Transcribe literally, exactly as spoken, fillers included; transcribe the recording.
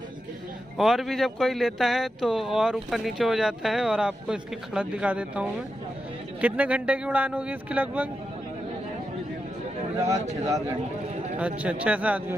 और भी जब कोई लेता है तो और ऊपर नीचे हो जाता है। और आपको इसकी खड़त दिखा देता हूँ मैं। कितने घंटे की उड़ान होगी इसकी लगभग? छः सात घंटे। अच्छा, छः सात घंटे।